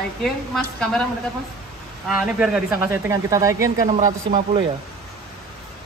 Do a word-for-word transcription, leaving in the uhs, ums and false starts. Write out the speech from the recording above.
Naikin, Mas, kamera mendekat, Mas. Nah, ini biar nggak disangka settingan, kita naikin ke enam ratus lima puluh ya.